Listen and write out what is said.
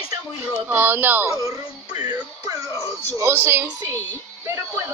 Está muy rota. Oh, no. La rompí en pedazos. Oh, sí. Sí, pero puedo.